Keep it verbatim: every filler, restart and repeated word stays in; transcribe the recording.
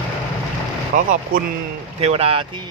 ขอขอบคุณเทวดาที่